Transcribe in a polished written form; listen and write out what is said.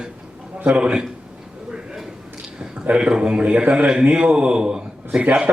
Sir ಬನ್ನಿ, director ಬಂದ್ಬಿಡಿ. ಯಾಕಂದ್ರೆ ನೀವು ಕ್ಯಾಪ್ಟನ್.